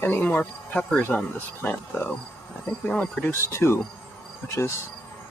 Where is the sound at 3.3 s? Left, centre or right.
Left.